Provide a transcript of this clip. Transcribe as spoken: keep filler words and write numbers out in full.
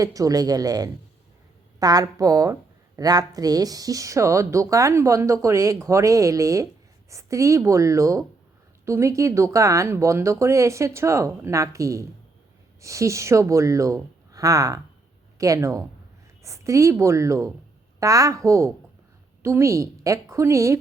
চলে গেলেন। তারপর রাত্রে শিষ্য দোকান বন্ধ করে ঘরে এলে স্ত্রী বলল, তুমি কি দোকান বন্ধ করে এসেছ নাকি? শিষ্য বলল, হাঁ, কেন? স্ত্রী বলল, তা হোক, তুমি এক্ষুনি।